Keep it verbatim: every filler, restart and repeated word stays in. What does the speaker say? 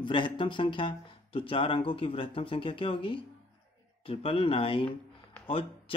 बृहत्तम संख्या, तो चार अंकों की बृहत्तम संख्या क्या होगी? Triple nine. और।